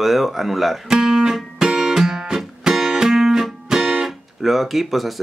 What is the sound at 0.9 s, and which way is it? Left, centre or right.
Speech, centre.